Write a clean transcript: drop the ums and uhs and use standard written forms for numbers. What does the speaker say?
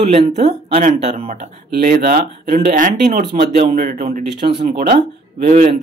Length అని అంటారనమాట. లేదా రెండు యాంటీ నోడ్స్ మధ్య ఉండేటటువంటి డిస్టెన్స్ని కూడా వేవ్ లెంత్.